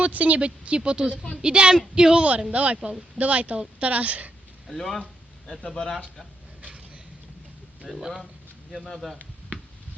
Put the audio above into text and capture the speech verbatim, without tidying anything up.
Це ніби типу тут. Ідемо і говоримо. Давай, Павло. Давай, Та- Тарас. Алло, это барашка. Алло, мне надо.